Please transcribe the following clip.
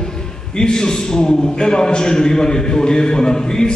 Isus u Evanđelju, Ivan je to lijepo napisao,